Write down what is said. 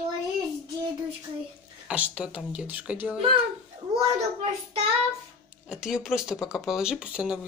С дедушкой. А что там дедушка делает? Мам, воду поставь. А ты ее просто пока положи, пусть она.